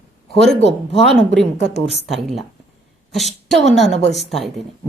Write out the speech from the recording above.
ಹೊರಗೊಬ್ಬನೊಬ್ಬರಿ ಮುಖ ತೋರಿಸ್ತಾ ಇಲ್ಲ, ಕಷ್ಟವನ್ನು ಅನುಭವಿಸ್ತಾ ಇದ್ದೀನಿ.